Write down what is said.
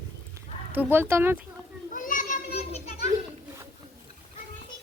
તું બોલતો નથી.